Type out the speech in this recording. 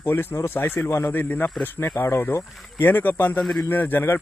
ಪೊಲೀಸ್ನವರು ಸಾಯಿಸಿಲ್ವಾ ಅನ್ನೋದು ಇಲ್ಲಿನ ಪ್ರಶ್ನೆ ಕಾಡೋದು. ಏನಕ್ಕಪ್ಪ ಅಂತಂದ್ರೆ ಇಲ್ಲಿನ ಜನಗಳ.